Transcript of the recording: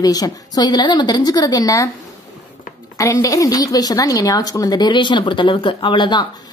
So இதுல நம்ம தெரிஞ்சுக்கிறது என்ன? ரெண்டே ரெண்டு ஈக்குவேஷன் தான் நீங்க ஞாபகம் வச்சுக்கணும் இந்த டெரிவேஷனை பொறுத்த அளவுக்கு, அவ்வளவுதான்.